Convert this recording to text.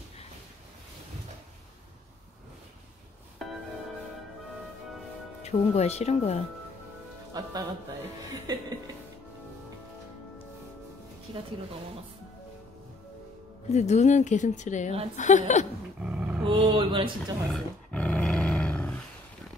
좋은 거야, 싫은 거야? 왔다 갔다 해. 귀가 뒤로 넘어갔어. 근데 눈은 개슴츠레요. 아, 진짜요? 오, 이번엔 진짜 봤어요.